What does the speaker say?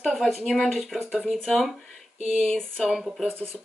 I nie męczyć prostownicą i są po prostu super.